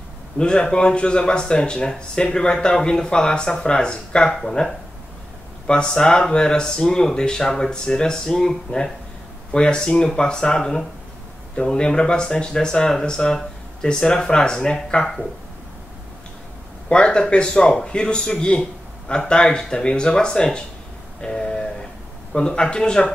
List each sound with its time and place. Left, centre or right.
0.4 s speech: centre
9.5 s speech: centre
16.9 s speech: centre
21.2 s a sound: centre
22.3 s speech: centre